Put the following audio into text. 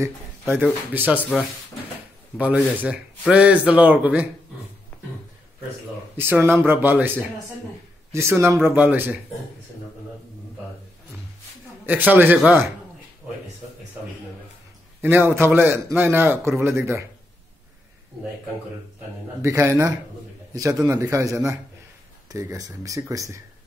Tai tu biswas para bhal hoi jaise. Praise the Lord kobi. Praise the Lord. Isor naam para bhal hoise. Jisu naam para bhal hoise. Jisu naam para bhal. 1 saal hoise ka? Oi, 1 saal hoise. Ene uthabole na ena kuribole digdar? Nai, kam kore tane na. Bikhai na? Olop bikhai. Icha tu na bikhai ase na? Thik ase, bishi khushi.